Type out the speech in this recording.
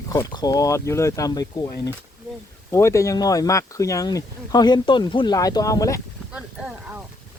ขอดๆ อยู่เลยตามใบกล้วยนี่ โอ้ย แต่ยังน้อยมักคือหยังนี่ เฮาเห็นต้นพุ้นหลาย โตเอามาแล้ว ต้น เออ เอา